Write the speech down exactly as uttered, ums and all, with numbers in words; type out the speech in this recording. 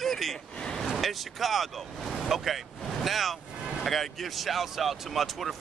City in Chicago. Okay, now I gotta give shouts out to my Twitter.